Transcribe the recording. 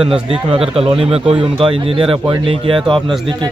नज़दीक में अगर कॉलोनी में कोई उनका इंजीनियर अपॉइंट नहीं किया है तो आप नज़दीक की।